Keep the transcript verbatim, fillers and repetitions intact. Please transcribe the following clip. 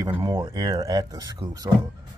Even more air at the scoop. So.